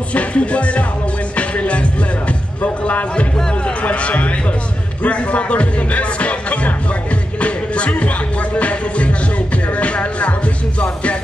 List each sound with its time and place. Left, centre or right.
0.1 s speech: left
7.3 s music: left
9.7 s speech: left